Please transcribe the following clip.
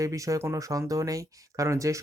বিষয়ে কোনো সন্দেহ নেই, কারণ যে।